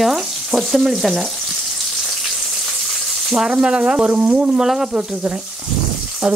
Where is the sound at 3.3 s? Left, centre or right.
Centre.